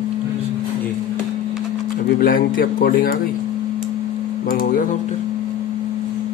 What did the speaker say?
जी। अभी ब्लैंक थी, अब कोडिंग आ गई, बंद हो गया सॉफ्टवेयर।